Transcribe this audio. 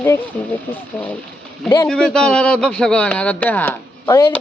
দেখছি যে কিছু হয় না। দেন। ইউটিউবে তো আর এরা ব্যবসা করে না, এরা দেখা। অনেক।